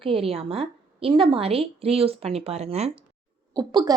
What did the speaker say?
எரியாமல் இந்த மாதிரி ரீயூஸ் பண்ணி பாருங்கள். உப்பு.